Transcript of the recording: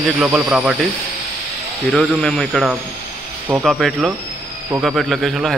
Global properties. ఈరోజు మేము ఇక్కడ కోకాపేట లొకేషన్లో.